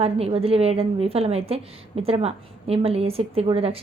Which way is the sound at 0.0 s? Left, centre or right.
Right.